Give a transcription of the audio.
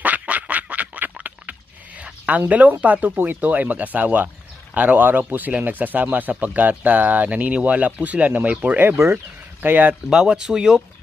Ang dalawang pato po ito ay mag-asawa. Araw-araw po silang nagsasama sapagkat naniniwala po sila na may forever. Kaya bawat suyop